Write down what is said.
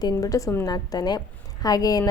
ತಿಂದ್ಬಿಟ್ಟು ಸುಮ್ಮನಾಗ್ತಾನೆ. ಹಾಗೆ.